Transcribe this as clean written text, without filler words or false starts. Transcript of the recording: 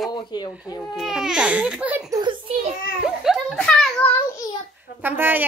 โอเคโอเคโอเค ทำจัง เปิดดูสิทำท่าร้องอีก ทำท่า